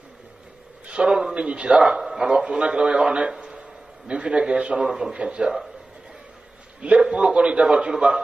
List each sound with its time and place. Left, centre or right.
0.8 s a man's voice: right
1.8 s speech: centre
2.4 s a man's voice: right
7.0 s a man's voice: right